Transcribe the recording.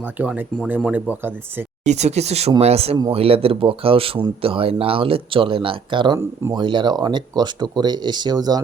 আমাকে অনেক মনে মনে বকা দিচ্ছে। কিছু কিছু সময় আছে মহিলাদের বকাও শুনতে হয়, না হলে চলে না। কারণ মহিলারা অনেক কষ্ট করে এসেও।